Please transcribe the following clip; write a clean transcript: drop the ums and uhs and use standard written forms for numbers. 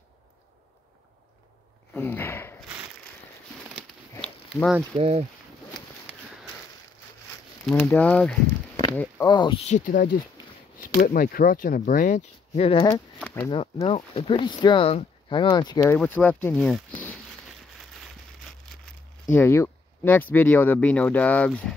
Come on, Scary. Come on, dog. Okay. Oh, shit, did I just split my crutch on a branch? Hear that? I know, no, they're pretty strong. Hang on, Scary. What's left in here? Here, you. Next video, there'll be no dogs.